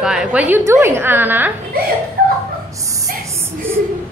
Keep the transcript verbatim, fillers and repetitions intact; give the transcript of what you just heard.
God, what are you doing, Anna?